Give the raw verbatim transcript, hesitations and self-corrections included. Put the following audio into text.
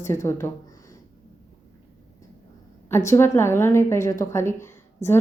होतो. अजिबात लागला नाही पाहिजे तो खाली. जर.